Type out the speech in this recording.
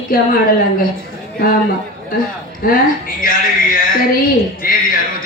ஆடலாங்க. ஆமா. நீங்க ஆடுவீங்க. சரி. தேதி.